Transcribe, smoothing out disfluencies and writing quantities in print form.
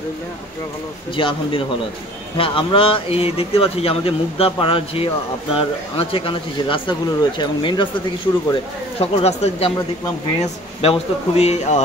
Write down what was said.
আপনারা ভালো আছেন? জি আলহামদুলিল্লাহ ভালো আছি। হ্যাঁ, আমরা এই দেখতে পাচ্ছি যে আমাদের মুগদাপাড়ার যে আপনার আনাচে কানাচে যে রাস্তাগুলো রয়েছে এবং মেইন রাস্তা থেকে শুরু করে সকল রাস্তায় যে আমরা দেখলাম ড্রেনেজ ব্যবস্থা খুবই